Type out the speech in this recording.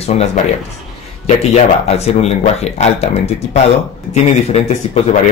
Son las variables, ya que Java, al ser un lenguaje altamente tipado, tiene diferentes tipos de variables.